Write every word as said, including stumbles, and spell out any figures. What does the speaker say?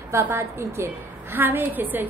و بعد اینکه همه کسایی.